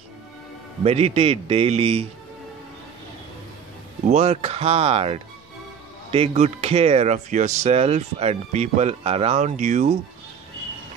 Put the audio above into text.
Meditate daily. Work hard. Take good care of yourself and people around you.